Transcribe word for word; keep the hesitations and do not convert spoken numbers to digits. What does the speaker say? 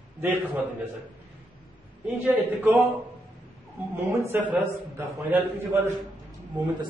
در قسمت می‌رسه. اینجا اتکا moment صفر است، در final اینجا برش moment.